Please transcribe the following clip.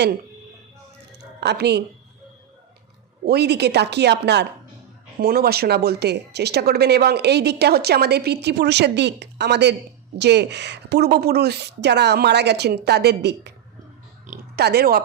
আপনি ওই দিকে তাকিয়ে আপনার মনোবাসনা বলতে চেষ্টা করবেন। এবং এই দিকটা হচ্ছে আমাদের পিতৃপুরুষের দিক, আমাদের যে পূর্বপুরুষ যারা মারা গেছেন তাদের দিক, তাদেরও।